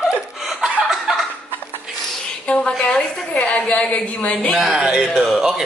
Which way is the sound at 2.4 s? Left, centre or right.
Left.